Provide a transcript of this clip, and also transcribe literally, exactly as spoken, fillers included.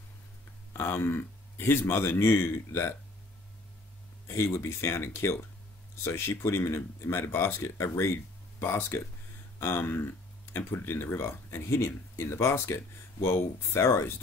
Um, his mother knew that he would be found and killed. So she put him in a, made a basket, a reed basket, um, and put it in the river and hid him in the basket. Well, Pharaoh's